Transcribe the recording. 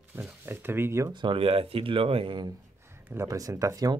Bueno, este vídeo, se me olvidó decirlo en la presentación.